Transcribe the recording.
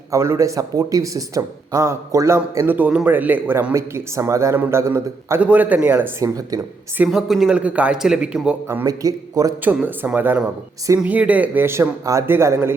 അവളുടെ supportive system ആ കൊള്ളാം എന്ന് തോന്നുമ്പോഴല്ലേ ഒരമ്മയ്ക്ക് സമാധാനമുണ്ടാകുന്നത്. അതുപോലെ തന്നെയാണ് സിംഹത്തിനും. സിംഹക്കുഞ്ഞുങ്ങൾക്ക് കാഴ്ച ലഭിക്കുമ്പോൾ അമ്മയ്ക്ക് കുറച്ചൊന്ന് സമാധാനമാകും. സിംഹിയുടെ വേഷം ആദ്യകാലങ്ങളിൽ